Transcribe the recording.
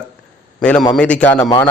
மேலும் அமைதிக்கான.